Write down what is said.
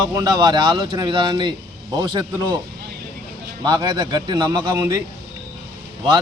కాకుండా వారి ఆలోచన విధానాన్ని భవిష్యత్తులో మాకైతే గట్టి నమ్మకం ఉంది. వారి.